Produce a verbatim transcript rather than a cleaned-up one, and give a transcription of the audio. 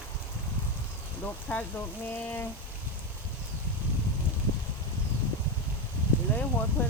ดกคักดกแน่ เลยหดเพิ่น.